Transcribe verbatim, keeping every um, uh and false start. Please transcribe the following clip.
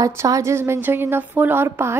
Charges mentioned in the full or part.